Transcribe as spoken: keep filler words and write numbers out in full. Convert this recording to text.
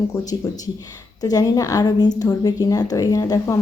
কচি কচি। তো জানি না আরও বিনস ধরবে কিনা। তো এখানে দেখো।